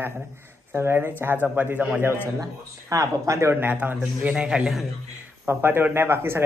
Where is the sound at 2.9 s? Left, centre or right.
Right.